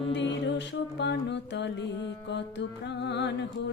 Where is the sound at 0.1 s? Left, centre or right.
Left.